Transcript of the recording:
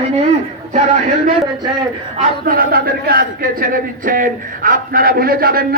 যারা হেলমেট রয়েছে আপনারা তাদেরকে আজকে ছেড়ে দিচ্ছেন, আপনারা ভুলে যাবেন না।